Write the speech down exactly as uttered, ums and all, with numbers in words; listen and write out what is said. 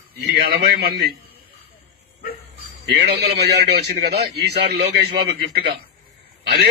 ఈ ఎనభై మంది ఏడు వందల మెజారిటీ వచ్చింది కదా, ఈసారి లోకేష్ బాబు గిఫ్ట్ గా అదే.